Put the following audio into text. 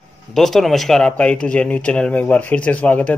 दोस्तों नमस्कार, आपका A to Z news channel में एक बार फिर से स्वागत है।